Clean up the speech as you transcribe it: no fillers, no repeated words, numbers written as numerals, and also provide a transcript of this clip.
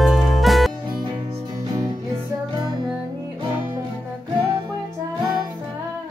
(no speech)